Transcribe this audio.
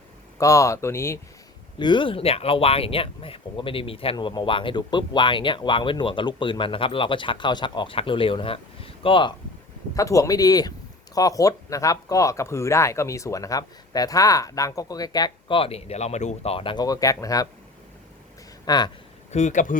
ก็ตัวนี้ หรือเนี่ยเราวางอย่างเงี้ยแม่ผมก็ไม่ได้มีแท่นมาวางให้ดูปุ๊บวางอย่างเงี้ยวางไว้หน่วงกับลูกปืนมันนะครับแล้วเราก็ชักเข้าชักออกชักเร็วๆนะฮะก็ ถ้าถ่วงไม่ดีข้อคดนะครับ ก็กระพือได้ก็มีส่วนนะครับ แต่ถ้าดังก็แก๊กก็นี่เดี๋ยวเรามาดูต่อดังก็แก๊กนะครับ คือกระพือ